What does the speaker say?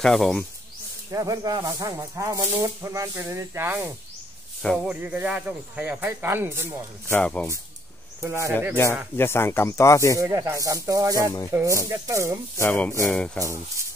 ครับผม แต่เพิ่นก็บางครั้งบางคราวมนุษย์เพิ่นว่าเป็นอนิจจัง ครับ บ่ดีก็อย่าต้องให้อภัยกันเพิ่นบอก ครับผม เพิ่นว่า อย่าสร้างกรรมต่อสิ เออ อย่าสร้างกรรมต่อ อย่าเสริม อย่าเติม ครับผม เออ ครับผม